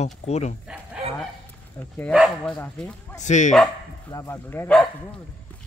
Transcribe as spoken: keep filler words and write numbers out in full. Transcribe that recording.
Oscuro. Ah, es que ya como era así. Sí. La barbolera.